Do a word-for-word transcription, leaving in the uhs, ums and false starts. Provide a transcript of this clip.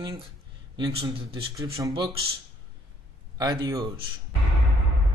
Links in the description box. Adios.